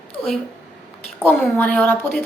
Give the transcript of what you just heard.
ওই কি কমু, মানে ওরা প্রতি।